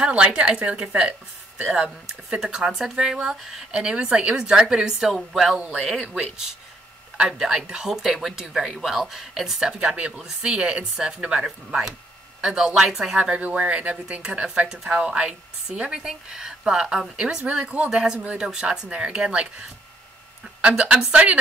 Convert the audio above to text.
Kind of liked it. I feel like it fit the concept very well, and it was like, it was dark, but it was still well lit, which I hope they would do very well and stuff. You gotta be able to see it and stuff, no matter if the lights I have everywhere and everything kind of affected how I see everything. But it was really cool. They had some really dope shots in there. Again, like I'm starting to